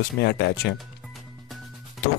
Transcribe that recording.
में अटैच हैं। तो।